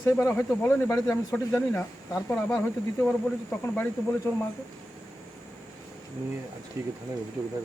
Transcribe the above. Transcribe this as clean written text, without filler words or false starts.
সেবারে হয়তো বলেনি বাড়িতে, আমি সঠিক জানি না। তারপর আবার হয়তো দ্বিতীয়বার বলেছে, তখন বাড়িতে বলেছে ওর মাকে। নিয়ে আজকে কি থানায় অভিযোগ দায়ের?